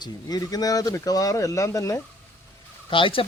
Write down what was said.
ഈ ഇരിക്കുന്നതിനകത്ത് മിക്കവാറും എല്ലാം തന്നെ കായ്ച്ച.